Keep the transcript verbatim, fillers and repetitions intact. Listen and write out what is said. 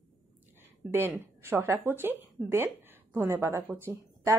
দেন শসা কুচি, দেন ধনে পাতা কুচি। তার।